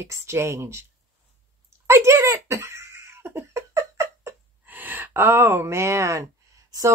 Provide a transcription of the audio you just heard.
Exchange. I did it! Oh, man. So